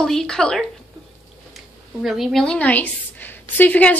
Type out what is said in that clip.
Color. Really, really nice. So if you guys